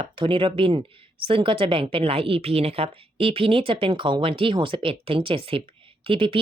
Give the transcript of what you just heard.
โทนี่โรบินซึ่งก็จะแบ่งเป็นหลาย EP นะครับ EP นี้จะเป็นของวันที่ 61 ถึง 70 ที่พี่